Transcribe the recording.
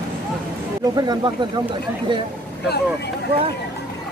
Long pant ganbaktan kam da·side.